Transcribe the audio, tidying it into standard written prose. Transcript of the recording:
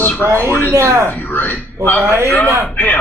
Cocaína. Interview, right? Cocaína.